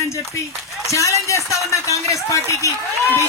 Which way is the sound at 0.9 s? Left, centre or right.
Left.